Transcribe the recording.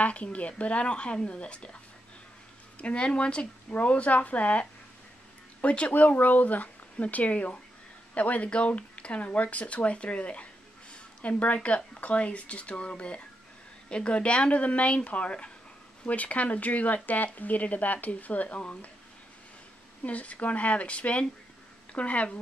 I can get, but I don't have none of that stuff. And then once it rolls off that, which it will roll the material, that way the gold kind of works its way through it and break up clays just a little bit. It'll go down to the main part, which kind of drew like that to get it about 2 foot long. And it's going to have expand. It's going to have